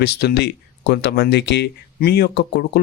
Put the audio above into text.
లభిస్తుంది. కొంతమందికి మీ యొక్క కొడుకులు.